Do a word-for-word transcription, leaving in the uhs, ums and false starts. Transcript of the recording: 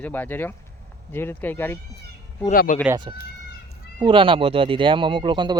બાજરીઓ જેવી રીતે કઈ ગાડી પૂરા બગડ્યા છે, પૂરા ના બોધવા દીધા. એમ અમુક લોકોને તો.